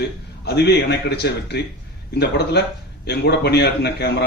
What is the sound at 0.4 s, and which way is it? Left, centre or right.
A man's voice, left.